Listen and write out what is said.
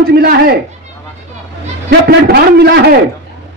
मिला है, यह प्लेटफॉर्म मिला है।